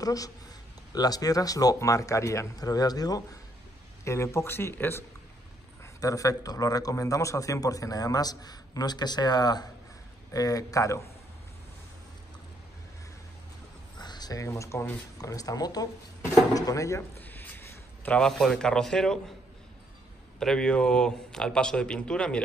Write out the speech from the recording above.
Las piedras lo marcarían, pero ya os digo, el epoxi es perfecto, lo recomendamos al 100%. Además, no es que sea caro. Seguimos con esta moto, estamos con ella. Trabajo de carrocero, previo al paso de pintura. Mira.